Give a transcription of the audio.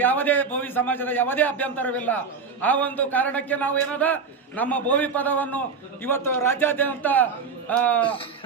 ಯಾವುದೇ ಭೋವಿ ಸಮಾಜದ ಯಾವುದೇ ಅಭ್ಯಂತರವಿಲ್ಲ. ಆ ಒಂದು ಕಾರಣಕ್ಕೆ ನಾವು ಏನದ ನಮ್ಮ ಭೋವಿ ಪದವನ್ನು ಇವತ್ತು ರಾಜ್ಯಾದ್ಯಂತ.